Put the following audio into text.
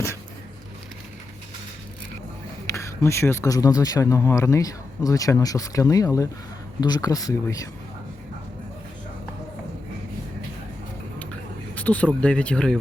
Ну, що я скажу, надзвичайно гарний. Звичайно, що скляний, але дуже красивий. 149 гривень.